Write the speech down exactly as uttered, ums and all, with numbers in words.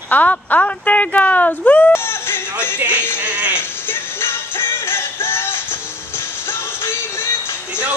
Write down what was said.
Up, up, there it goes. Woo! No dancing.